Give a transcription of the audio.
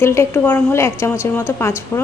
তেলটা একটু গরম হলে 1 চামচের মতো 5 ফোড়ন।